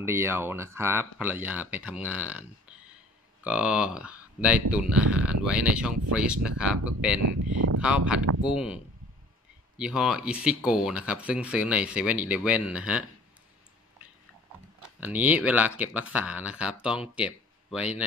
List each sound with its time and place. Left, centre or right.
0.0 s speech: centre
3.4 s speech: centre
7.2 s speech: right
7.8 s speech: centre
14.8 s speech: centre